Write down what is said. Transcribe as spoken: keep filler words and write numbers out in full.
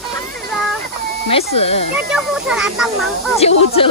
没死。叫救护车来帮忙。救护车。